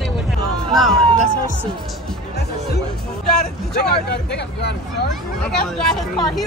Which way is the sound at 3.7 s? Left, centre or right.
Left.